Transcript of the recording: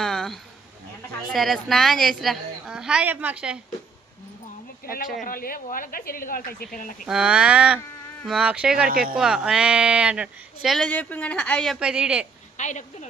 సరే, స్నానం చేసిరా. హాయ్ చెప్పు మా అక్షయ్. మా అక్షయ్ గారికి ఎక్కువ అంటాడు. సెల్లు చెప్పి కానీ హాయ్ చెప్పేది ఈడే.